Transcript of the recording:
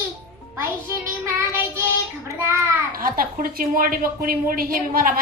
पैसे नाही मागायचे, खबरदार. आता खुर्ची मोडी बघ, कुणी मोडी हे बी मला.